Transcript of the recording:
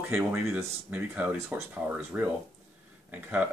Okay, well maybe Coyote's horsepower is real, and